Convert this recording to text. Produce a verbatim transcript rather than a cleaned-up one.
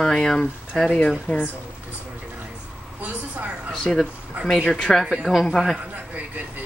My um patio here. So disorganized. Well, this is our, um, See the major traffic going by. I'm not very good.